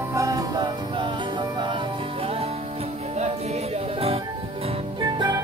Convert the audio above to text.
La, la, la, la, la, la, la.